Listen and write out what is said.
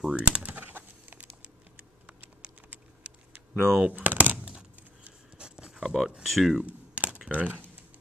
Three. Nope. How about 2? Okay.